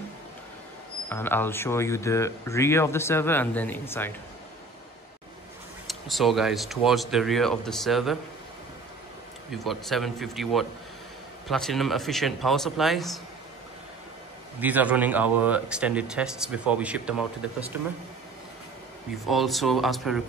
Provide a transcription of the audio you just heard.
And I'll show you the rear of the server and then inside. So guys, towards the rear of the server, we've got 750 watt platinum efficient power supplies. These are running our extended tests before we ship them out to the customer. We've also, as per